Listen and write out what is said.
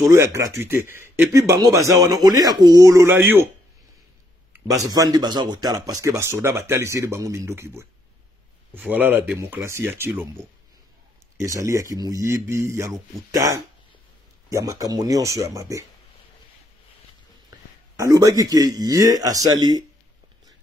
Solo ya gratuité. Et puis bango baza wana, au lieu ya kowolola yo, bavandi baza kotala, parce que basoda bataliseli bango minduki boye. Voilà la démocratie ya Tshilombo. Ezali ya kimuyibi, ya lokuta, ya makambo nyonso ya mabe. Alobaki ke ye asali.